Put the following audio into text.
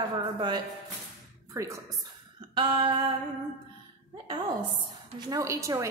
But pretty close. What else? There's no HOA.